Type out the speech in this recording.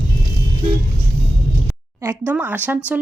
একদম আসানসোল।